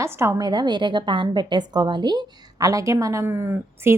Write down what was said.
Stove మీద వేరేగా pan పెట్టేసుకోవాలి. అలాగే మనం.